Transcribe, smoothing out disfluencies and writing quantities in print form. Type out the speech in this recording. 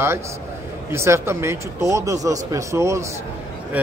E certamente todas as pessoas